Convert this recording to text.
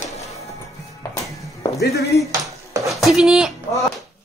Vite, fini. C'est fini.